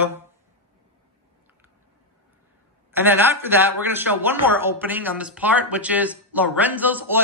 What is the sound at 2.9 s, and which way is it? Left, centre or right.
Speech, centre.